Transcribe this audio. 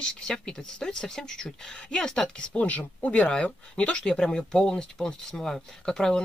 Вся впитывается. Остается совсем чуть-чуть. Я остатки спонжем убираю. Не то, что я прям ее полностью-полностью смываю. Как правило,